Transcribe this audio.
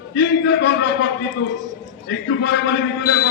কিংসের গোলরক্ষক মিতুল। একটু পরে বলি মিতুলের।